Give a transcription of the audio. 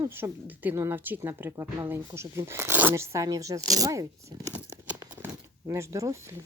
Ну, щоб дитину навчити, наприклад, маленьку, щоб вони ж самі вже взуваються. Вони ж дорослі.